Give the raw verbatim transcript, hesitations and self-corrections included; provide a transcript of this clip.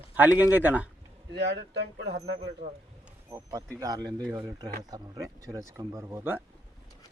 ಹಾಲಿಗೆ ಹೆಂಗೈತಣ್ಣ? ಇದು ಎರಡು ಟೈಮ್ ಕೂಡ ಹದಿನಾಲ್ಕು ಲೀಟ್ರ್ ಅದ. ಒಪ್ಪತ್ತಿಗೆ ಆರರಿಂದ ಏಳು ಲೀಟ್ರ್ ಹೇಳ್ತಾರೆ ನೋಡ್ರಿ. ಚೂರು ಹಚ್ಕೊಂಡ್ ಬರ್ಬೋದು.